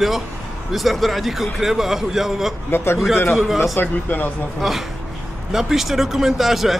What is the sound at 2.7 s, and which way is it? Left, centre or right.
Speech, left.